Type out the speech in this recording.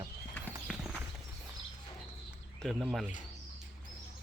เติมน้ำมัน